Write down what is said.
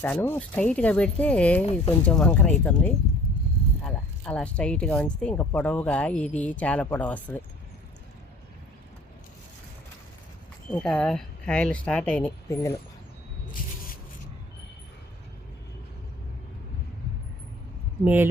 తను స్ట్రైట్గా పెడితే ఇది కొంచెం వంకర అవుతుంది. అలా అలా స్ట్రైట్గా ఉంచితే ఇంకా పొడవుగా ఇది చాలా పొడవు వస్తుంది. ఇంకా కాయలు స్టార్ట్ అయినాయి పిందెలు. మేలు.